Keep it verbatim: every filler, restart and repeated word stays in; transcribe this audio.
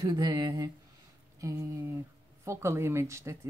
To the uh, focal image that